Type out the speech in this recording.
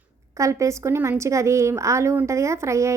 కలిపేసుకుని మంచిగా అది ఆలు ఉంటుంది కదా ఫ్రై.